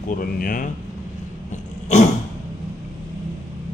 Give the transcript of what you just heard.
Ukurannya.